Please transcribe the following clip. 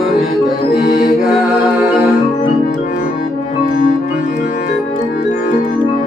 Dhiigaa.